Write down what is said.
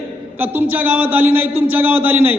का तुमच्या गावात आली नाही, तुमच्या गावात आली नाही.